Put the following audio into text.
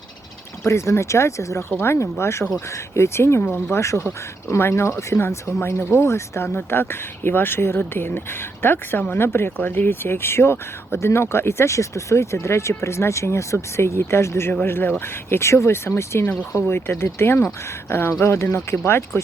Призначаються з урахуванням вашого і оцінюванням вашого фінансово-майнового стану, так, і вашої родини. Так само, наприклад, дивіться, якщо одинока, і це ще стосується, до речі, призначення субсидій, теж дуже важливо. Якщо ви самостійно виховуєте дитину, ви одинокий батько.